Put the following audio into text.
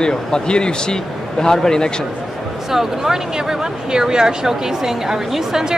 But here you see the hardware in action. So good morning everyone. Here we are showcasing our new sensor.